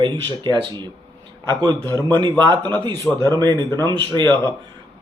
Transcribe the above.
રહી શક્યા છીએ. આ કોઈ ધર્મની વાત નથી. સ્વધર્મે નિધનમ શ્રેય.